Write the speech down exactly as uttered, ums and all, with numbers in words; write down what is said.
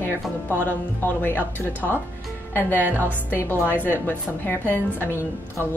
Hair from the bottom all the way up to the top, and then I'll stabilize it with some hairpins. I mean, a